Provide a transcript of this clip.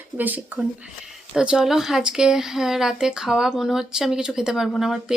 বেশিক্ষণ। তো চলো, আজকে রাতে খাওয়া মনে হচ্ছে আমি কিছু খেতে পারবো না, আমার।